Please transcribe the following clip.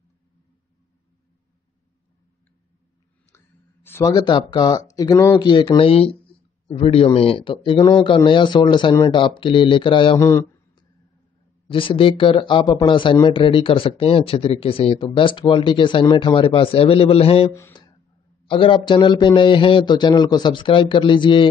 स्वागत है आपका इग्नू की एक नई वीडियो में। तो इग्नू का नया सोल्ड असाइनमेंट आपके लिए लेकर आया हूं, जिसे देखकर आप अपना असाइनमेंट रेडी कर सकते हैं अच्छे तरीके से। तो बेस्ट क्वालिटी के असाइनमेंट हमारे पास अवेलेबल हैं। अगर आप चैनल पे नए हैं तो चैनल को सब्सक्राइब कर लीजिए।